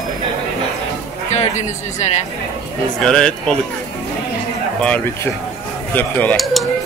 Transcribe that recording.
Gördüğünüz üzere. Izgara et, balık. Barbekü yapıyorlar.